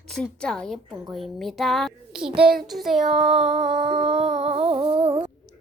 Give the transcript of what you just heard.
진짜 예쁜 거입니다. 기대해주세요.